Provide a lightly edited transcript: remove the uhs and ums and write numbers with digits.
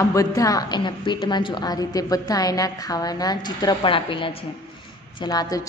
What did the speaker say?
આ બધા એના પેટમાં જો આ રીતે બધા એના ખાવાના ચિત્ર પણ આપેલા છે. ચલો, આ તો.